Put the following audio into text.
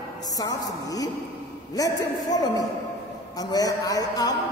serves me, let him follow me, and where I am,